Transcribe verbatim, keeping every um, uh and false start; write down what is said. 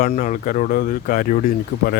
കാണുന്ന ആൾക്കാരോട് ഒരു കാര്യം കൂടി എനിക്ക് പറയാൻ.